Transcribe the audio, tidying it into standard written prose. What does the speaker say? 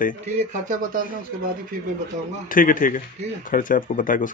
ठीक है, खर्चा बता देना, उसके बाद ही फिर मैं बताऊंगा। ठीक है ठीक है, ठीक है, खर्चा आपको बता के।